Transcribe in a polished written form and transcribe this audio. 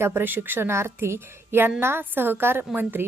त्या प्रशिक्षणार्थी यांना सहकार मंत्री.